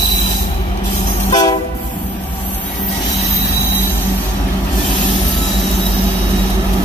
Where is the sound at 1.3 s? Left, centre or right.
Centre.